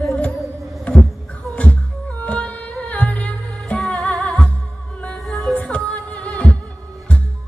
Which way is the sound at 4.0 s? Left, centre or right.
Centre.